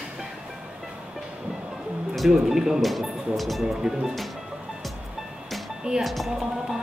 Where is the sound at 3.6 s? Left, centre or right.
Centre.